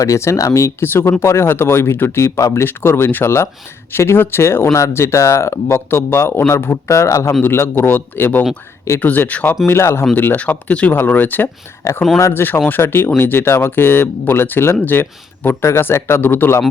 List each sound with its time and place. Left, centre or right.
0.0 s speech: left
6.9 s speech: left
7.4 s speech: left
9.6 s speech: left
10.2 s speech: left